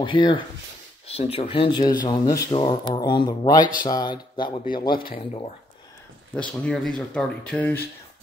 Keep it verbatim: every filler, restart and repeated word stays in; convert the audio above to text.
Here, since your hinges on this door are on the right side, that would be a left-hand door. This one here, these are thirty-twos.